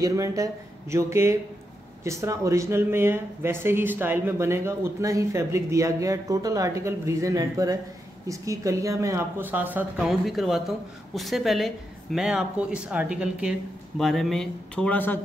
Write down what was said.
Measurement है जो कि जिस तरह ओरिजिनल में है वैसे ही स्टाइल में बनेगा, उतना ही फैब्रिक दिया गया है। टोटल आर्टिकल ब्रीजे नेट पर है। इसकी कलियां मैं आपको साथ साथ काउंट भी करवाता हूँ। उससे पहले मैं आपको इस आर्टिकल के बारे में थोड़ा सा।